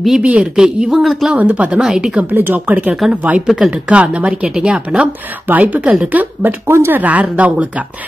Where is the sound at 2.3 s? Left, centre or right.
Right.